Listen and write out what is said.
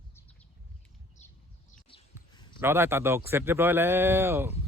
เราได้ตัดดอกเสร็จเรียบร้อยแล้ว